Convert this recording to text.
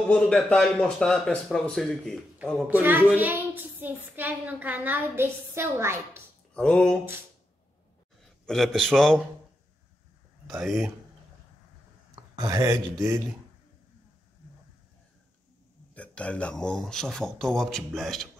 Vou no detalhe mostrar a peça para vocês aqui. Alguma coisa, Tchau, Júnior? Gente, se inscreve no canal e deixe seu like. Alô? Pois é, pessoal. Tá aí a head dele. Detalhe da mão. Só faltou o Optiblast.